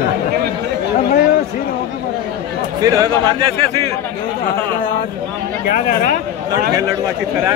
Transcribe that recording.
फिर हो तो मार जाए इसका सिर। क्या कह रहा? लड़ुआ करा।